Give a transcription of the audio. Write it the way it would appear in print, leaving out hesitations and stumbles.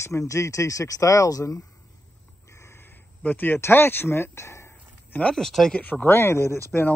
GT6000, but the attachment, and I just take it for granted, it's been